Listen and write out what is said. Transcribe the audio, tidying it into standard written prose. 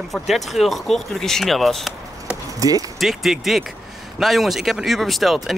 Voor €30 gekocht toen ik in China was. Dik, dik, dik, dik. Nou jongens, ik heb een Uber besteld en